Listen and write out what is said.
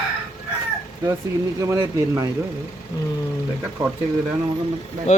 ตัวซีลนี่ก็ไม่ได้เปลี่ยนใหม่ด้วยเลย แต่ก็ถอดเช็คดูแล้วนะมันก็ไม่ได้